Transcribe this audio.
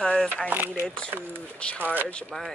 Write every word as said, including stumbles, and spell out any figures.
Because I needed to charge my